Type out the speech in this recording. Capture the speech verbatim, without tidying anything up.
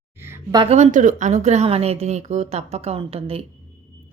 భగవంతుడు అనుగ్రహం అనేది నీకు తప్పక ఉంటుంది.